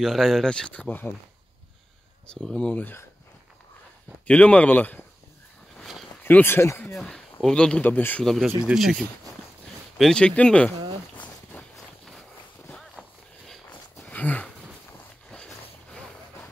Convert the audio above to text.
Yara yara çıktık bakalım. Sonra ne olacak? Geliyor mu arabalar? Yunus sen orada dur da ben şurada biraz video çekeyim. Beni çektin mi? Ha.